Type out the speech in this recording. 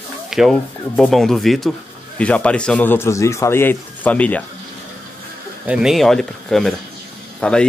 Que é o bobão do Vitor, que já apareceu nos outros vídeos. Fala aí, família. É, nem olha pra câmera. Fala aí.